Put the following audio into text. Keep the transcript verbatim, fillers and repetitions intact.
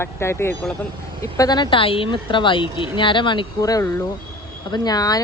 കറക്റ്റായിട്ട് കേൾക്കുള്ളൂ. അപ്പം ഇപ്പം തന്നെ ടൈം ഇത്ര വൈകി, ഇനി അരമണിക്കൂറേ ഉള്ളൂ. അപ്പം ഞാൻ.